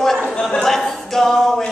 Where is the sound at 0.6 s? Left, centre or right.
Centre.